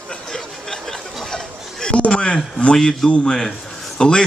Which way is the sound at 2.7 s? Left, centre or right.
Centre.